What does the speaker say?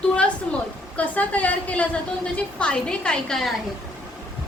तुळस मध कसा तयार केला जातो आणि त्याचे फायदे काय काय आहेत?